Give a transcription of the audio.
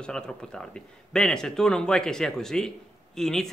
Sarà troppo tardi. Bene, se tu non vuoi che sia così, inizia.